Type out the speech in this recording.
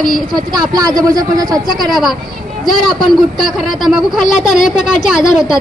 स्वच्छता, आपला आजूबाजूचा परिसर स्वच्छ करावा. जर आपण गुटखा, खर्रा, तंबाखू खाल्ला तर अनेक प्रकारचे आजार होतात.